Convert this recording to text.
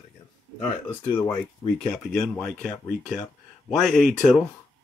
Again. All right, let's do the Y recap again. Y cap recap. YA Tittle.